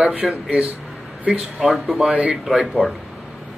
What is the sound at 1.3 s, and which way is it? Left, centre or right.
Speech, centre.